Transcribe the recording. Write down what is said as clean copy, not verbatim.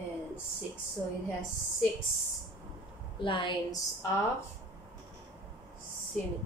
And 6. So it has 6 lines of symmetry.